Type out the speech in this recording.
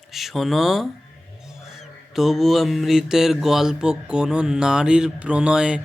শোনো, তবু অমৃতের গল্প কোনো নারীর প্রণয়ে।